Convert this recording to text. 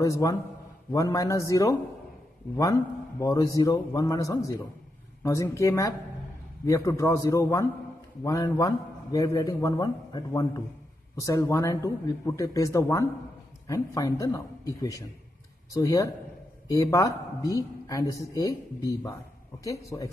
Is 1, 1 minus 0, 1, borrow is 0, 1 minus 1, 0. Now using Kmap, we have to draw 0, 1, 1 and 1, where we are getting 1, 1 at 1, 2. So cell 1 and 2, we place the 1 and find the now equation. So here A bar, B, and this is A, B bar. Okay, so x.